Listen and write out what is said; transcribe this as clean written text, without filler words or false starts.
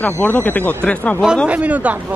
Transbordo, que tengo tres transbordos. 11 minutazos.